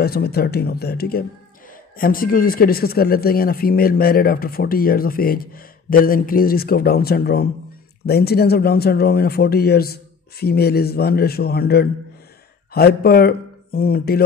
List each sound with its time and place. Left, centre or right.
0.0 s a man's voice: left